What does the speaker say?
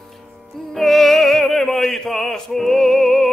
Nere maita.